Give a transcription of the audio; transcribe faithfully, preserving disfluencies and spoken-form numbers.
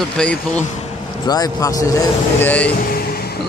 People drive past it every day.